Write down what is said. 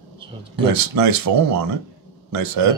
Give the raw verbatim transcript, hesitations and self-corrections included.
So it's good. Nice, nice foam on it. Nice head.